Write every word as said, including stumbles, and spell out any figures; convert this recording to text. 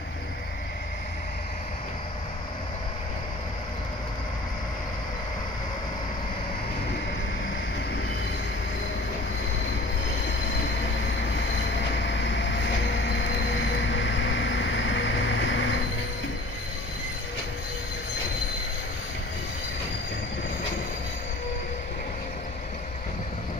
(no speech)